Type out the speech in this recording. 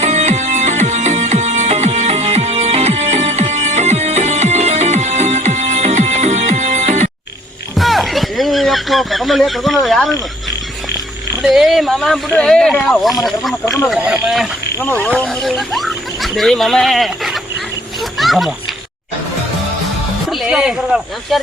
ಏ ಅಪ್ಪ, ಕರ್ಕೊಂಡಲ್ಲೇ, ಕರ್ಕೊಂಡ ಯಾರು ಇದು? ಬಿಡು ಏ ಮಾಮ, ಬಿಡು ಏ. ಓ ಮರೆ, ಕರ್ಕೊಂಡ ಕರ್ಕೊಂಡ ಕರ್ಕೊಂಡ ಓ ಮರೆ. ಬಿಡು ಏ ಮಾಮ. ಬಿಡ್ಲೇ. ನಮಸ್ಕಾರ.